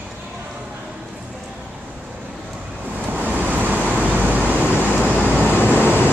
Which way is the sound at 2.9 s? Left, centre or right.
Right.